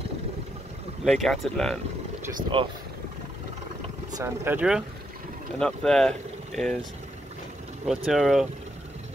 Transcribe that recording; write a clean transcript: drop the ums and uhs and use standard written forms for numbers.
Lake Atitlan, just off San Pedro, and up there is Rotero.